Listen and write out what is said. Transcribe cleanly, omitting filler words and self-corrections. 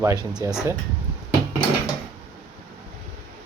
22 ইঞ্চি আছে।